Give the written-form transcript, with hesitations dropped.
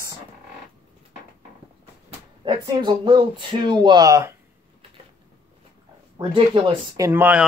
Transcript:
That seems a little too ridiculous in my